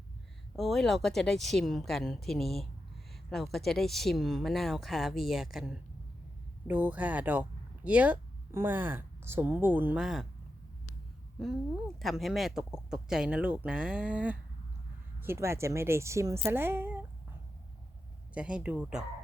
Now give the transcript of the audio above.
โอ้ยเราก็จะได้ชิมกันทีนี้ เราก็จะได้ชิมมะนาวคาเวียร์กัน ดูค่ะดอกเยอะมาก สมบูรณ์มาก ทำให้แม่ตกอกตกใจนะลูกนะ คิดว่าจะไม่ได้ชิมซะแล้ว จะให้ดูดอก